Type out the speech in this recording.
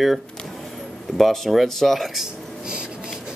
Here, the Boston Red Sox.